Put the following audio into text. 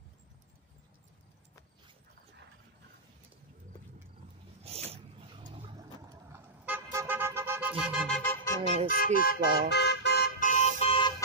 I mean, it's goofball.